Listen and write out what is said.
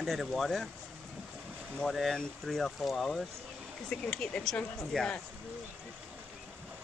Under the water more than 3 or 4 hours. Because they can keep their trunk up. Yeah.